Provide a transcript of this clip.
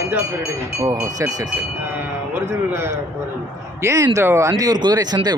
பஞ்சாப் பிரீடுங்க. ஓஹோ, சரி சரி சரி. ஒரிஜினல் குதிரைங்க. ஏன் இந்த அந்தியூர் குதிரை சந்தை?